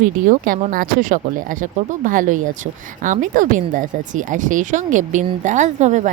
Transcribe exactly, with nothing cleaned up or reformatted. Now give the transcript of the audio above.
Video. কেমন আছো সকলে? আশা করব ভালোই আছো। আমি তো বিন্দাস আছি, আর সেই সঙ্গে বিন্দাসভাবে।